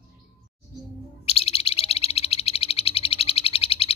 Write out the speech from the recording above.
(no speech)